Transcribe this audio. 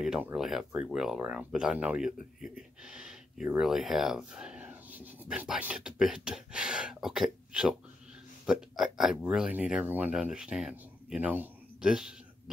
You don't really have free will around, but I know you really have been biting at the bit. Okay, so, but I really need everyone to understand, you know, this.